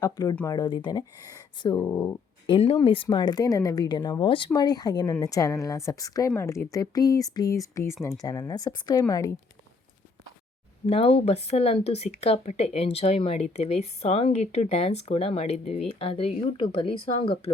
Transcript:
Upload ಮಾಡೋದಿದ್ದೇನೆ. So ಎಲ್ಲೂ miss ಮಾಡದೆ ನನ್ನ ವೀಡಿಯೋನ ವಾಚ್ ಮಾಡಿ. ಹಾಗೆ ನನ್ನ ಚಾನಲ್ನ ಸಬ್ಸ್ಕ್ರೈಬ್ ಮಾಡದಿದ್ದರೆ please please please ನನ್ನ ಚಾನಲ್ನ ಸಬ್ಸ್ಕ್ರೈಬ್ ಮಾಡಿ. ನಾವು ಬಸ್ಸಲ್ಲಂತೂ ಸಿಕ್ಕಾಪಟ್ಟೆ ಎಂಜಾಯ್ ಮಾಡಿದ್ದೇವೆ. ಸಾಂಗ್ ಇಟ್ಟು ಡ್ಯಾನ್ಸ್ ಕೂಡ ಮಾಡಿದ್ದೀವಿ. ಆದರೆ ಯೂಟ್ಯೂಬಲ್ಲಿ ಸಾಂಗ್ ಅಪ್ಲೋಡ್.